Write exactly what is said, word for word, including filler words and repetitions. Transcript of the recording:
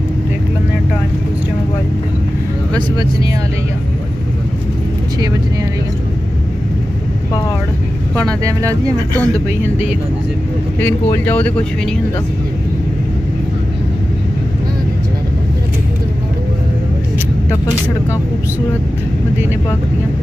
देख लेंदे आं टाइम दूसरे मोबाइल ते। बस बजने आह्ले ही आ, छे बजने आह्ले ही आ। पहाड़ पहाड़ां ते ऐवें लगदी जिवें धुंध पई होंदी है, लेकिन कोल जाओ ते कुछ भी नहीं हुंदा। डबल सड़कां खूबसूरत मदीने पाक दियां।